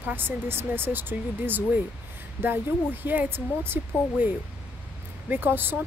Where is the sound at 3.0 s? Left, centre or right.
Right.